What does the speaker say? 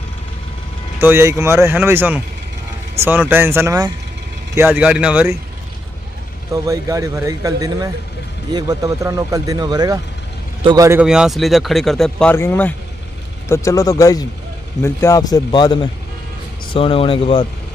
तो यही कुमार है ना भाई सोनू, सोनू टेंशन में कि आज गाड़ी ना भरी। तो भाई गाड़ी भरेगी कल दिन में, एक बत्ता बतरा नो कल दिन में भरेगा। तो गाड़ी को यहाँ से ले जा खड़ी करते हैं पार्किंग में। तो चलो तो गाइज मिलते हैं आपसे बाद में सोने होने के बाद।